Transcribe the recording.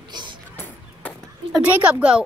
Oh, Jacob, go.